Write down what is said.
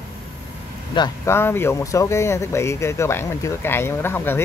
Rồi có ví dụ một số cái thiết bị cơ bản mình chưa có cài nhưng mà nó không cần thiết.